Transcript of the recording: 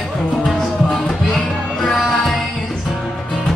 Pumping right.